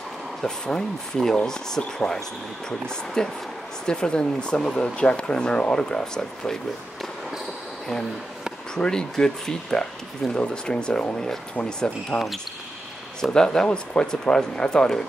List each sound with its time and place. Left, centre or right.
0.4 s speech: centre
8.7 s speech: centre
12.1 s speech: centre